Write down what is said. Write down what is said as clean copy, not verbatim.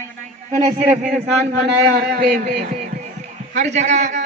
तूने सिर्फ इंसान बनाया और प्रेम किया। हर जगह।